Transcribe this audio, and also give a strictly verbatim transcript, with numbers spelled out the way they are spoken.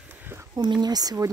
У меня сегодня